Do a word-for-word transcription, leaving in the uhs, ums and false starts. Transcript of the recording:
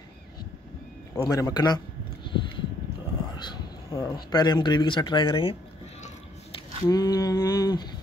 और मेरे मखना। पहले हम ग्रेवी के साथ ट्राई करेंगे।